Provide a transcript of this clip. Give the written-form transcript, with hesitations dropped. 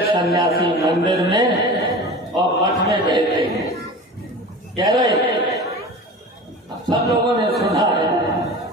सन्यासी मंदिर में और मठ में रहते हैं। कह रहे, सब लोगों ने सुना है।